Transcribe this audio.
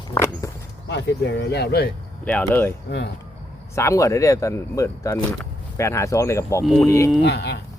มาเสร็จเดียวแล้วเลย แล้วเลย เออ สามงวดเด้อตอนเมื่อตอน852เนี่ยก็บอกปู่นี่ อ่าอ่า